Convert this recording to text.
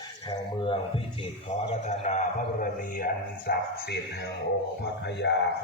แห่งเมืองพิจิตร ขออาราธนาพระบารมีอันศักดิ์สิทธิ์แห่งองค์พระพญา